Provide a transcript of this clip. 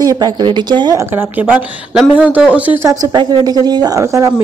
ये pack ready किया है। अगर आपके बाल लंबे हो तो उसी हिसाब से पैक रेडी करिएगा, और अगर आप